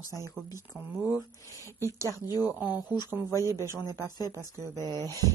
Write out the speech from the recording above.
Aérobique en mauve, HIIT cardio en rouge, comme vous voyez, ben, j'en ai pas fait parce que ben,